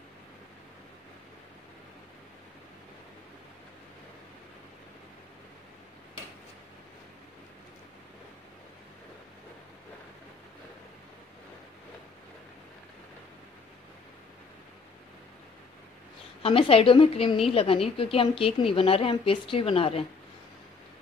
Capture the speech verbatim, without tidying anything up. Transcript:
हमें साइडों में क्रीम नहीं लगानी क्योंकि हम केक नहीं बना रहे हैं, हम पेस्ट्री बना रहे हैं।